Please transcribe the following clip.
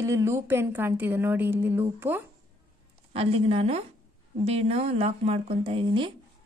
ಇಲ್ಲಿ ಲೂಪ್ ಏನು ಕಾಣ್ತಿದೆ ನೋಡಿ, ಇಲ್ಲಿ ಲೂಪು, ಅಲ್ಲಿಗೆ ನಾನು ಬೀಡನ್ನ ಲಾಕ್ ಮಾಡ್ಕೊತಾ ಇದ್ದೀನಿ.